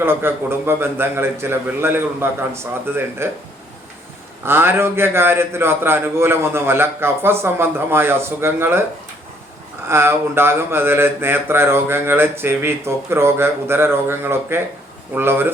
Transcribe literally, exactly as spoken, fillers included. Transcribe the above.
ളൊക്കെ കുടുംബ ബന്ധങ്ങളിൽ ചില വിള്ളലുകൾ ഉണ്ടാക്കാൻ സാധ്യതയുണ്ട്. ആരോഗ്യകാര്യത്തിലും അത്ര അനുകൂലമൊന്നുമല്ല. കഫ സംബന്ധമായ അസുഖങ്ങൾ ഉണ്ടാകും. അതിൽ നേത്ര രോഗങ്ങൾ, ചെവി, ത്വക്ക് രോഗ, ഉദര രോഗങ്ങളൊക്കെ ഉള്ളവർ.